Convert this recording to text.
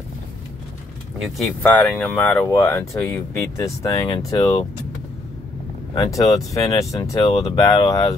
You keep fighting no matter what until you beat this thing, until it's finished, until the battle has